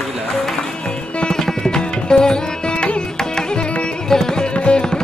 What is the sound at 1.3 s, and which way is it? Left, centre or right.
Music, centre.